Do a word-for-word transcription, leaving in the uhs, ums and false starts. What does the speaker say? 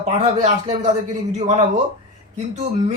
পাঠাবে, আসলে আমি তাদেরকে নিয়ে ভিডিও বানাবো। কিন্তু।